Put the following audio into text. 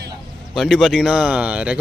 வண்டி பார்த்தீங்கன்னா.